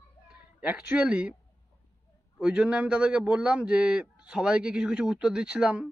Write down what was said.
Actually ওই জন্য আমি তাদেরকে বললাম যে সবাইকে কিছু কিছু উত্তর দিচ্ছিলাম।